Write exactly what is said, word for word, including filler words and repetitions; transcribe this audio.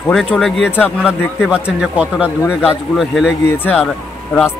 সরে চলে গিয়েছে। আপনারা দেখতে পাচ্ছেন যে কতটা দূরে গাছগুলো হেলে গিয়েছে আর রাস্তা।